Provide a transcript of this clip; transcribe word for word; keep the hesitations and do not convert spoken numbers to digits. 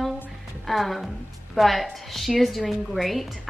Um, but she is doing great.